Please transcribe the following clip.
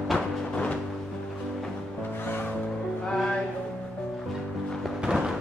Bye.